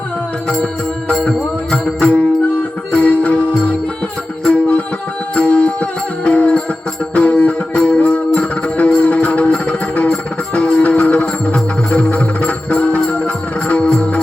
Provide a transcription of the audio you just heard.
होय दासी लागे पाय.